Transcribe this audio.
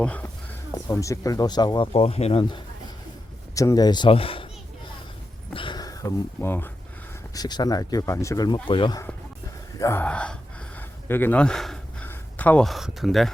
음식들도 싸갖고 이런 정자에서 뭐 식사나 이렇게 간식을 먹고요. 야, 여기는 타워 같은데.